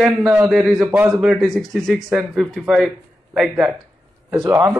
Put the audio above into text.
Then there is a possibility 66 and 55, like that. So.